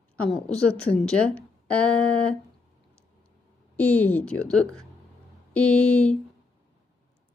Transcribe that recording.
Ama uzatınca e, i diyorduk. İ.